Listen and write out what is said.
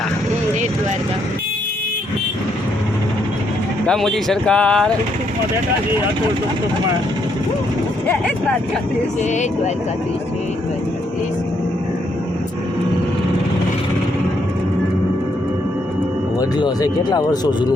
જય દ્વારકા. કા મોદી સરકાર? બેઠા છીએ અતુલ ટુકટુકમાં. જય દ્વારકાધીશ, જય દ્વારકાધીશ, જય દ્વારકાધીશ. વડલો છે, કેટલા વર્ષો જૂનું.